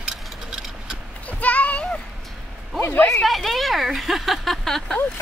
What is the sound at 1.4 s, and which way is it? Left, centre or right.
Speech, left.